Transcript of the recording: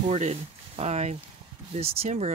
Supported by this timber.